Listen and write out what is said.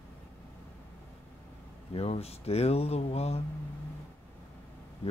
You're still the one.